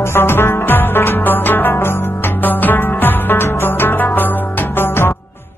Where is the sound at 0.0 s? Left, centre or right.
Left.